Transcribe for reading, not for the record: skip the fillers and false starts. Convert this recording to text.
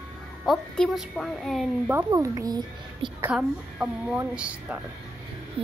Optimus Prime and Bumblebee become a monster.